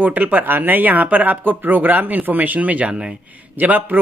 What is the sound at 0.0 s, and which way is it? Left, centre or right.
Speech, right.